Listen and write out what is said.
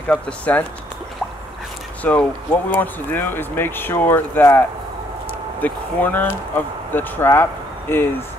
Up the scent. So what we want to do is make sure that the corner of the trap is